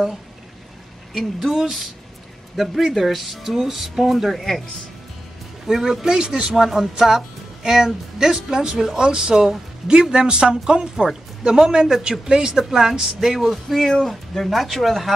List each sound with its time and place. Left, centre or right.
1.1 s speech: centre
4.4 s speech: centre
5.7 s speech: centre
6.0 s speech: right
6.5 s a woman's voice: centre; by 12.6 s right
12.6 s speech: centre